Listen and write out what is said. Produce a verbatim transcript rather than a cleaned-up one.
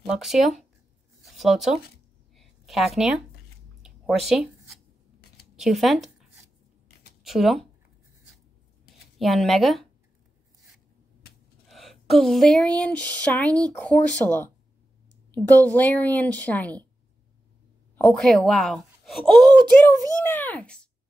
Luxio, Floatzel, Cacnea, Horsea, Cufant, Chewtle, Yanmega, Galarian Shiny Corsola. Galarian Shiny. Okay, wow. Oh, Ditto V MAX!